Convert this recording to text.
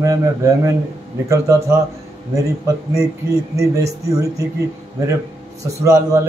मैं भय में निकलता था। मेरी पत्नी की इतनी बेइज्जती हुई थी कि मेरे ससुराल वाले।